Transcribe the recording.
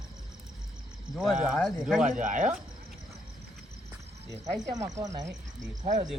જોવા જો આયા દેખાય. જોવા જો આયો, દેખાય છે મકો? નહીં દેખાયો.